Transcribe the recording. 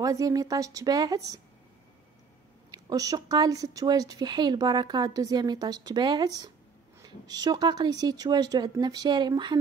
Troisième étage تباعت. والشقه اللي تتواجد في حي البركة deuxième étage تباعت. الشقق اللي تيتواجدوا عندنا في شارع محمد.